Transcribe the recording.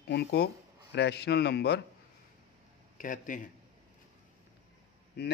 उनको rational number कहते हैं।